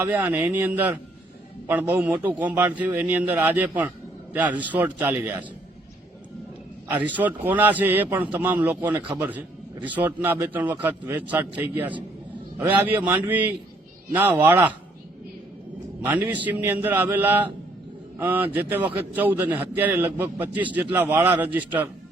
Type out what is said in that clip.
આવ્યા અને એની અંદર પણ બહુ મોટું કૌભાંડ થયું. એની અંદર આજે પણ ત્યાં રિસોર્ટ ચાલી રહ્યા છે. આ રિસોર્ટ કોના છે એ પણ તમામ લોકોને ખબર છે. રિસોર્ટના 2-3 વખત વેચસાટ થઈ ગયા છે. હવે આવીએ માંડવીના વાડા. માંડવી સીમની અંદર આવેલા જે તે વખત 14 અને અત્યારે લગભગ 25 જેટલા વાડા રજીસ્ટર.